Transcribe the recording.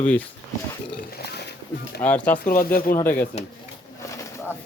20। আর চাঁচকৈড় বাদ দিয়ে কোন হাটে গেছেন?